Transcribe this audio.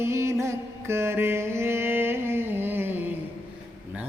ನಕ್ಕರೆ.